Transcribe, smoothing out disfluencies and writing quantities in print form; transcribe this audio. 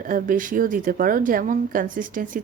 বেশিও দিতে পারো, যেমন কনসিস্টেন্সি।